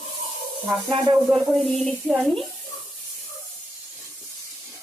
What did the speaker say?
ঢাকনাটা উডল করে নিয়ে নিচ্ছি আমি।